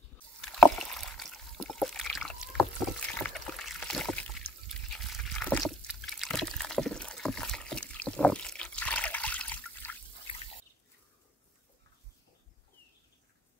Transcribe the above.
(no speech)